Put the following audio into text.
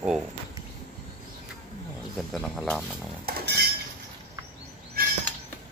Oh. Ang ganda ng halaman na yan.